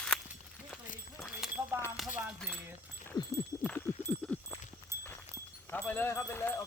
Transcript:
Quickly, quickly เข้าบ้าน เข้าบ้าน please. เข้าไปเลย เข้าไปเลย.